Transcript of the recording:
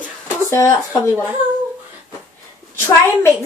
So that's probably why. Try and make